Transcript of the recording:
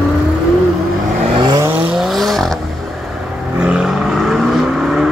(no speech)